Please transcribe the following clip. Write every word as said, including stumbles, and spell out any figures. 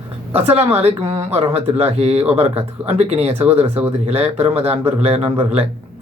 அஸ்ஸலாமு அலைக்கும் வரஹ்மத்துல்லாஹி வபரகாத்துஹு. அன்பிக்கினிய சகோதர சகோதரிகளே, பிரமத அன்பர்களே, நண்பர்களே.